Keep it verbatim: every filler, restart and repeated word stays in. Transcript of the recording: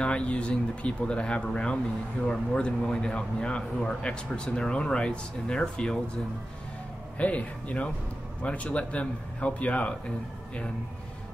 Not using the people that I have around me who are more than willing to help me out, who are experts in their own rights in their fields, and hey, you know, why don't you let them help you out? And, and